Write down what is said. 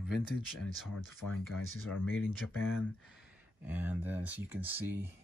Vintage, and it's hard to find, guys. These are made in Japan, and as you can see,